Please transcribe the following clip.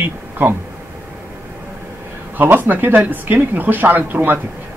Common. خلصنا كده ال ischemic، نخش على ال traumatic.